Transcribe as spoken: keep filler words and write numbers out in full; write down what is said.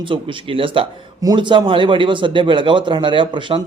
चौकशी केली असता मूळचा म्हाळेवाडी व सध्या बेळगावात राहणाऱ्या प्रशांत.